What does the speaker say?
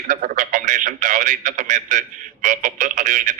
ഇന്ന സ്ഥലത്ത് അക്കോമഡേഷൻ, രാവിലെ ഇന്ന സമയത്ത് വേക്കപ്പ്, അത് കഴിഞ്ഞിട്ട്.